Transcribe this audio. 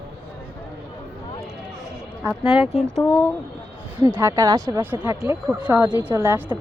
আপনারা কিন্তু ঢাকার আশেপাশে থাকলে খুব সহজেই চলে আসতে।